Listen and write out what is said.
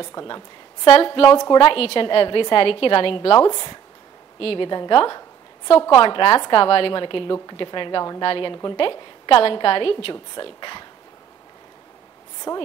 చేసుకుందాం. Self blouse కూడా each and every శారీకి రన్నింగ్ బ్లౌజ్ ఈ విధంగా. సో కాంట్రాస్ట్ కావాలి మనకి, లుక్ డిఫరెంట్గా ఉండాలి అనుకుంటే కలంకారీ jute silk. So.